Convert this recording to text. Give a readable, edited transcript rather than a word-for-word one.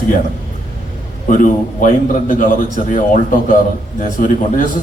ഒരു wine red colour ചെറിയ Alto car Jayasurya കൊണ്ട്.